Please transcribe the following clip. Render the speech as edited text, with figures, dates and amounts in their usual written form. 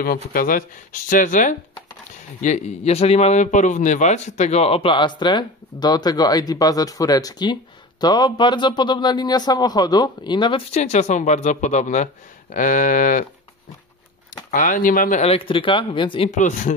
Wam pokazać. Szczerze, jeżeli mamy porównywać tego Opla Astrę do tego ID Buzza czwóreczki, to bardzo podobna linia samochodu i nawet wcięcia są bardzo podobne. A nie mamy elektryka, więc in plus.